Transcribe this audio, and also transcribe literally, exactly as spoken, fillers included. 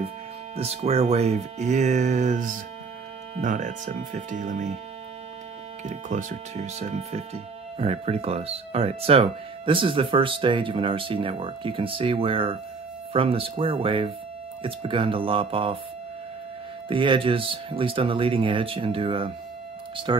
The square wave is not at seven fifty. Let me get it closer to seven fifty. All right, pretty close. All right, so this is the first stage of an R C network. You can see where from the square wave, it's begun to lop off the edges, at least on the leading edge, and to uh, start.